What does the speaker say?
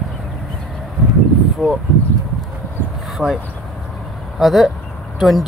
4, 5. അത് 20.